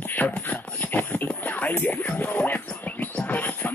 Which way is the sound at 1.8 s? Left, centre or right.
Left.